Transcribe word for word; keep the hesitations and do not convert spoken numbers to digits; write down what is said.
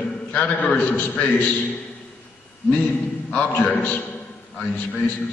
Categories of space need objects, that is spaces.